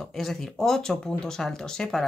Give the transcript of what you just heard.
Es decir, 8 puntos altos separados.